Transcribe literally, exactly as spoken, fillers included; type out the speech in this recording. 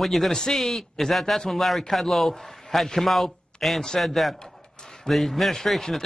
What you're gonna see is that that's when Larry Kudlow had come out and said that the administration at